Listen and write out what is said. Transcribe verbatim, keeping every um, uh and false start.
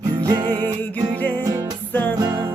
Güle güle sana.